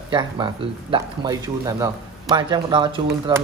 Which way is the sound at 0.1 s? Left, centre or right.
Centre.